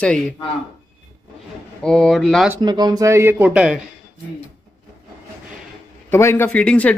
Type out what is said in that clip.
चाहिए। हाँ। और लास्ट में कौन सा है? ये कोटा है। तो भाई इनका फीडिंग शेड्यूल।